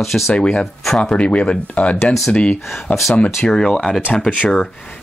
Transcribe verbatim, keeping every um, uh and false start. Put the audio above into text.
Let's just say we have property, we have a, a density of some material at a temperature.